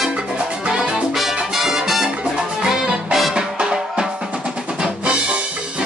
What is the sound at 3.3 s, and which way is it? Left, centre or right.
Music, centre.